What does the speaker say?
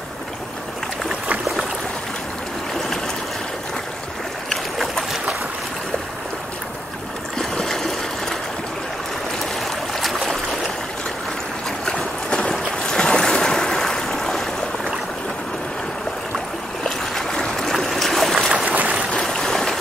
(no speech)